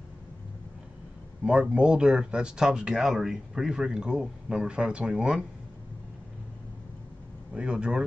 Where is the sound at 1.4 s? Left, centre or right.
Centre.